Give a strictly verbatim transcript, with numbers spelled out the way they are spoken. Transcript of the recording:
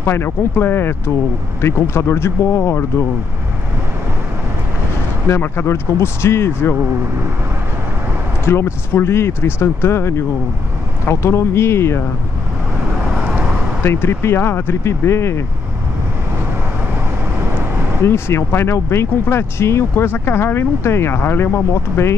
Painel completo, tem computador de bordo, né, marcador de combustível, quilômetros por litro instantâneo, autonomia, tem trip A, trip B. Enfim, é um painel bem completinho, coisa que a Harley não tem. A Harley é uma moto bem